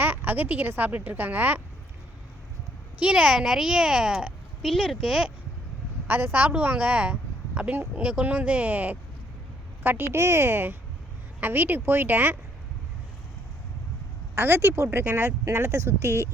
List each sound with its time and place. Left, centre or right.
0.0 s a sound: right
0.8 s a woman's voice: right
3.0 s speech: centre
4.6 s speech: centre
6.1 s a woman's voice: right
10.2 s a woman's voice: right
14.3 s a woman's voice: right